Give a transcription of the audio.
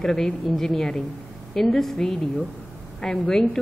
Microwave Engineering. In this video, I am going to